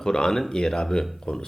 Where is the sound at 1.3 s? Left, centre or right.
Left.